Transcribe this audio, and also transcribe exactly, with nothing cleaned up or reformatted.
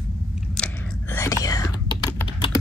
Lydia.